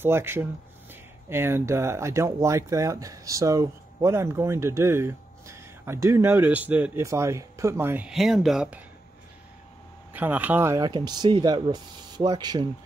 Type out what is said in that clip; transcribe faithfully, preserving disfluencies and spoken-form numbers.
Reflection, and uh, I don't like that. So what I'm going to do, I do notice that if I put my hand up kind of high, I can see that reflection.